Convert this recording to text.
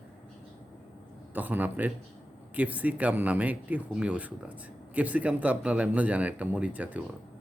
তখন আপনার ক্যাপসিকাম নামে একটি হোমিও ওষুধ আছে। ক্যাপসিকাম তো আপনারা এমনি জানেন, একটা মরিচ জাতীয়।